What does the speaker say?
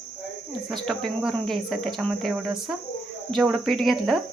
असं स्टफिंग भरून घ्यायचं त्याच्यामध्ये एवढंसं, जेवढं पीठ घेतलं.